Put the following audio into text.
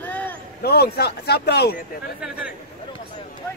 Long, sub down.